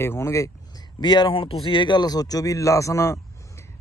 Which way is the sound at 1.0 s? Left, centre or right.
Left.